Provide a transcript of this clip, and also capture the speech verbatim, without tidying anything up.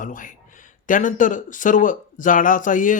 आहे. त्यानंतर सर्व झाडाचा.